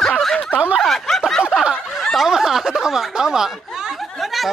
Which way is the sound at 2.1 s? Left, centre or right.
Centre.